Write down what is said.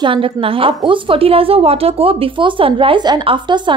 ध्यान रखना है। आप उस फर्टिलाइजर वाटर को before sunrise and after.